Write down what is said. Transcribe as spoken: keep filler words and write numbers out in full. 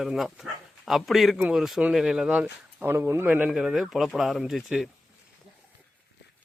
இருந்தான். அப்படி இருக்கும் ஒரு சூழ்நிலையில தான் அவனுக்கு உண்மை என்னங்கிறது புலப்பட ஆரம்பிச்சிச்சு.